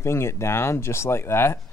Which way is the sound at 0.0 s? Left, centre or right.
Left.